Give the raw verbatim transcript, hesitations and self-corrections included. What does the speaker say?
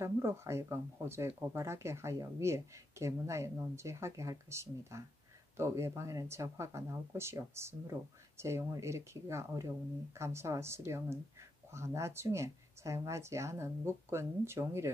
사람으로 하여금 호조에 고발하게 하여 위에 계문하여 논죄하게 할 것입니다. 또 외방에는 저화가 나올 곳이 없으므로 재용을 일으키기가 어려우니 감사와 수령은 관아 중에 사용하지 않은 묶은 종이를.